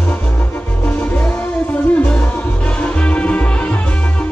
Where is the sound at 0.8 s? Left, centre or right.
Centre.